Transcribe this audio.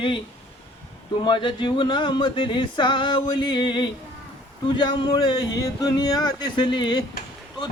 तू माझ्या जीवनामधली सावली, तुझ्यामुळे ही दुनिया दिसली. तू.